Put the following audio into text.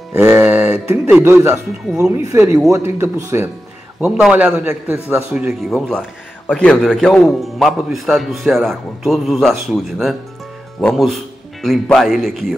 32 açudes com volume inferior a 30%. Vamos dar uma olhada onde é que estão esses açudes aqui, vamos lá. Aqui, André, aqui é o mapa do estado do Ceará, com todos os açudes, né? Vamos limpar ele aqui.